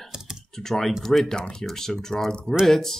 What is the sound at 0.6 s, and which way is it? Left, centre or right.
Speech, centre.